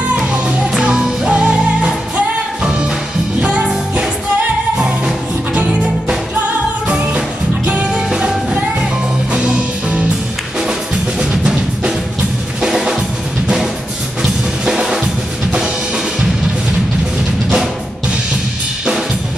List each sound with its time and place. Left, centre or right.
0.7 s music: centre
4.7 s music: centre
5.5 s music: right
8.1 s music: centre
11.1 s drum: centre
12.6 s drum kit: centre
14.7 s drum kit: centre